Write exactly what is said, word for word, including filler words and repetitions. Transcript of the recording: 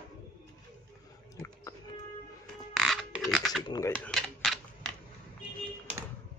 एक second guys.